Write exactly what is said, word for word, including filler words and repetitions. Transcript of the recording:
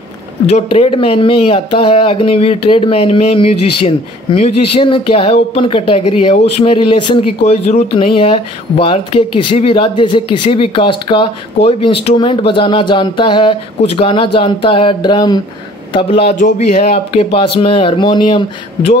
जो ट्रेडमैन में ही आता है, अग्निवीर ट्रेडमैन में म्यूजिशियन। म्यूजिशियन क्या है, ओपन कैटेगरी है, उसमें रिलेशन की कोई ज़रूरत नहीं है। भारत के किसी भी राज्य से किसी भी कास्ट का कोई भी इंस्ट्रूमेंट बजाना जानता है, कुछ गाना जानता है, ड्रम, तबला जो भी है आपके पास में, हारमोनियम जो।